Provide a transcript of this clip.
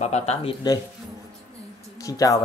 338 XD. Xin chào.